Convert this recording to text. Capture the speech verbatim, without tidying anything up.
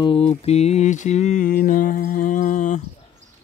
Pichina.